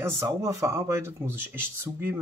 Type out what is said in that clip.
Sauber verarbeitet, muss ich echt zugeben.